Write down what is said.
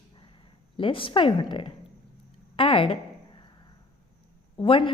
Less 500. Add 100.